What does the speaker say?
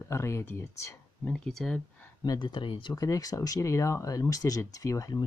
الرياضيات، من كتاب مادة الرياضيات. وكذلك سأشير إلى المستجد، في واحد.